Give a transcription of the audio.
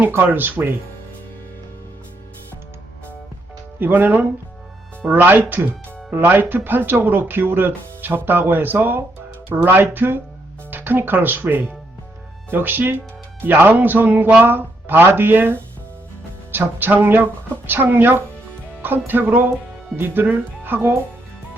Technical sway. 이번에는 right 팔 쪽으로 기울어졌다고 해서 right technical sway. 역시 양손과 body의 접착력, 흡착력, contact으로 needle을 하고.